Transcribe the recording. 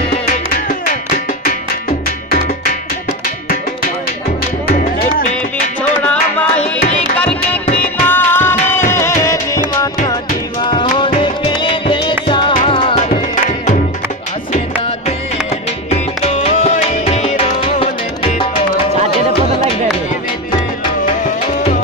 دے کے وچھوڑا ماہی کر کے کنارے، جیواں تاں جیواں ہݨ کیندے سہارے۔ قاصدا دیر کیتوئی رول ݙتوئی۔ چاچے دے پتر لڳدے نے۔ وچ۔